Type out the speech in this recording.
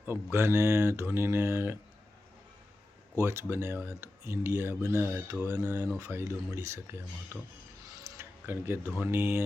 અફઘાને ધોનીને coach બનાવ્યા, તો India બનાવે તો એનો ફાયદો મળી શકે એમ હતો, કારણ કે ધોની.